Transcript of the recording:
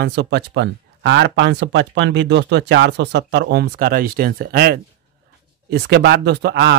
555, R 555 भी दोस्तों 470 ohms का रेजिस्टेंस है। इसके बाद दोस्तों।